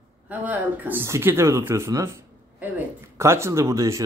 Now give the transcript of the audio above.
Hava Alkan. Siz Fikirtepe'de oturuyorsunuz. Evet. Kaç yıldır burada yaşıyorsunuz?